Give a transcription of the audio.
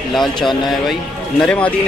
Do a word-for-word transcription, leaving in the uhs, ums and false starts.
लाल चांदना है भाई, नरे मादी।